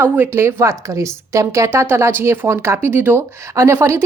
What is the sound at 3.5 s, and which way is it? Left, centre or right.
Speech, right.